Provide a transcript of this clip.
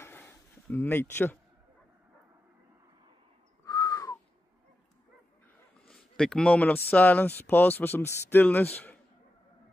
Nature. Take a moment of silence, pause for some stillness.